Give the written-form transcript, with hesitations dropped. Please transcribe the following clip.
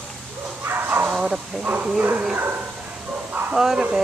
Ora, Peggy. Ora,